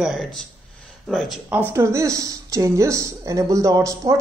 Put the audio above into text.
Right, after this changes, enable the hotspot.